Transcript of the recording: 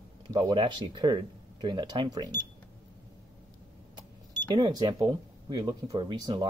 about what actually occurred during that time frame. In our example, we are looking for a recent